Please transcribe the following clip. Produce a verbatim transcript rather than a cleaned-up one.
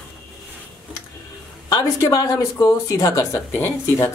अब इसके बाद हम इसको सीधा कर सकते हैं। सीधा।